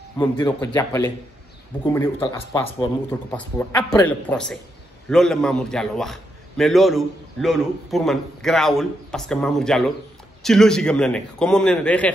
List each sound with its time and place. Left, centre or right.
0.2 s a man's voice: centre